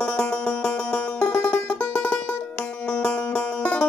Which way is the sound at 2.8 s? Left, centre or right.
Left.